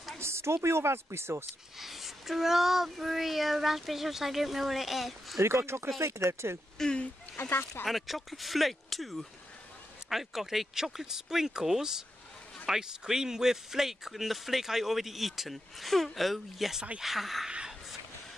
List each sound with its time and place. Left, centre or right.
0.2 s speech: right
1.8 s speech: centre
5.4 s speech: right
5.9 s speech: right
6.8 s speech: centre
7.3 s speech: left
7.8 s speech: centre